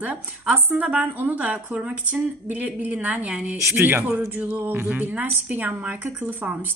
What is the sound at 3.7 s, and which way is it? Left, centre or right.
A woman's voice, right.